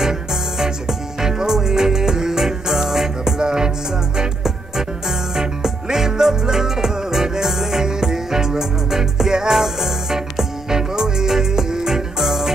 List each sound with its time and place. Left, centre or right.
0.0 s music: centre